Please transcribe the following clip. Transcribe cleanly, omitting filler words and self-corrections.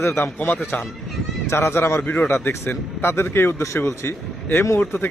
দাম কমাতে চান, যারা যারা আমার ভিডিওটা দেখছেন তাদেরকে এই উদ্দেশ্যে বলছি, এই মুহূর্ত থেকে।